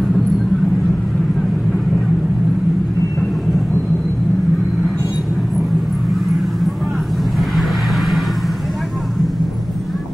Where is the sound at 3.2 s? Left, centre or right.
Centre.